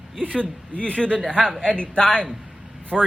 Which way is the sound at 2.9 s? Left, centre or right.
Centre.